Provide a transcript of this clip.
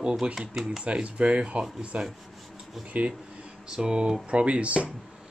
Overheating inside. It's very hot inside. Okay, so probably it's